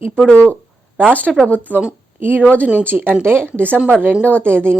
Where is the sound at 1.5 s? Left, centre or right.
Left.